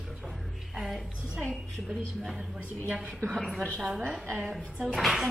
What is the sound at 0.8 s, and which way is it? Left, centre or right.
Speech, centre.